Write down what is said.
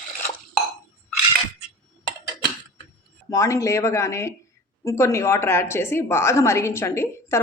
Morning లేవగానే ఇంకొన్ని water add చేసి బాగా మరిగించండి.